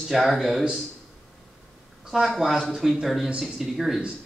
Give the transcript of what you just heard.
Gyre goes clockwise between 30 and 60 degrees.